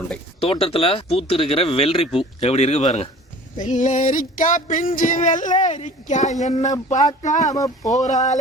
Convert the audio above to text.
தோட்டத்துல பூத்து இருக்கிற வெள்ளரி பூ எப்படி இருக்கு பாருங்க. வெள்ளரிக்கா பிஞ்சு வெள்ளரிக்கா என்ன பார்க்காம போறாளே.